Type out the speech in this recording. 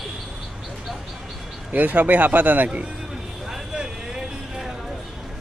এগুলো সবই হাপাতা নাকি?